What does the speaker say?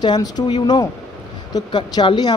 Stands to, you know. तो Charlie यहाँ।